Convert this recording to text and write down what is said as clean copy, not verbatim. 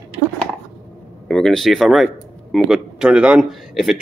And we're going to see if I'm right. I'm going to go turn it on. If it